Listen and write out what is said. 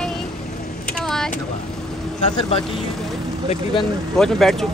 साथ सर बाकी तकरीबन कोच में बैठ चुके।